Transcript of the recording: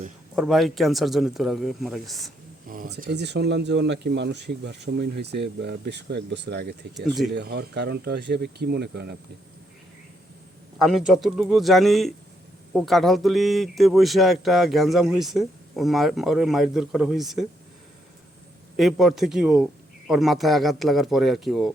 ওর ভাই ক্যান্সার জনিত রোগে মারা গেছে। আচ্ছা, এই যে শুনলাম যে ওর নাকি মানসিক ভারসাম্যহীন হয়েছে বেশ কয়েক বছর আগে থেকে, আসলে হওয়ার কারণটা হিসেবে কি মনে করেন আপনি? আমি যতটুকু জানি ও কাঁঠালতলিতে বসে একটা গ্যাঞ্জাম হয়েছে, ওর মারধর করা হয়েছে। এরপর থেকেই ও ওর মাথায় আঘাত লাগার পরে আর কি ও।